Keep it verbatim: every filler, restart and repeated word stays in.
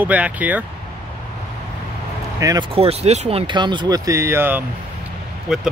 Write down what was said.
Go back here. And of course, this one comes with the, um, with the